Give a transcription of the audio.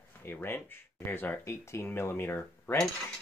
A wrench. Here's our 18 millimeter wrench.